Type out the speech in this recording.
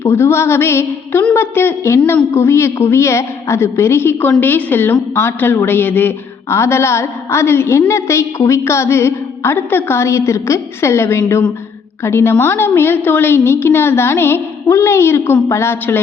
பொதுவாகவே துன்பத்தில் எண்ணம் குவிய குவிய அது பெருகிக் கொண்டே செல்லும் ஆற்றல் உடையது. ஆதலால் அதில் எண்ணத்தை குவிக்காது அடுத்த காரியத்திற்கு செல்ல வேண்டும். கடினமான மேல் தோலை நீக்கினால்தானே உள்ளே இருக்கும் பலாச்சுளை.